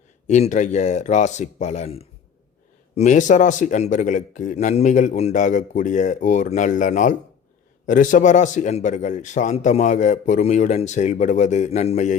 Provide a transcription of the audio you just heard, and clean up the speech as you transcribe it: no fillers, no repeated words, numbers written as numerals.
இன்றைய ராசி பலன். மேசராசி அன்பர்களுக்கு நன்மைகள் உண்டாகக்கூடிய ஓர் நல்ல நாள். ரிஷபராசி அன்பர்கள் சாந்தமாக பொறுமையுடன் செயல்படுவது நன்மையை.